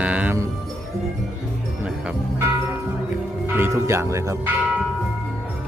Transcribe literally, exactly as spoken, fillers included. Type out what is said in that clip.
น้ำนะครับ มีทุกอย่างเลยครับ